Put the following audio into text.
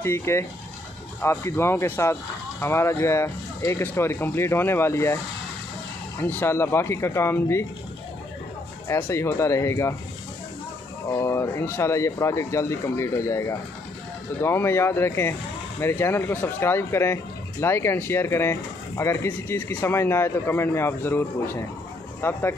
थी कि आपकी दुआओं के साथ हमारा जो है एक स्टोरी कंप्लीट होने वाली है। इंशाअल्लाह बाकी का काम भी ऐसा ही होता रहेगा और इंशाअल्लाह ये प्रोजेक्ट जल्दी कंप्लीट हो जाएगा। तो दुआओं में याद रखें, मेरे चैनल को सब्सक्राइब करें, like and share करें। अगर किसी चीज़ की समझ ना आए तो कमेंट में आप ज़रूर पूछें। तब तक।